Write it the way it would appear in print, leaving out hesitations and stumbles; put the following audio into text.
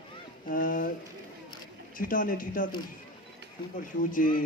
ཁྲི་ཕྲག་ནས་ཁྲི་ཕྲག་ཏུ་བཞུགས་པར་ཞུ་ཅེས།